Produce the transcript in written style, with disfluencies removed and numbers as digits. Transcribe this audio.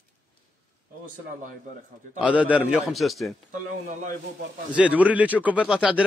هو السلعة الله يبارك خاوتي. هذا دار 165. طلعونا live و partage. زيد وري لي شو كوفرطه تاع.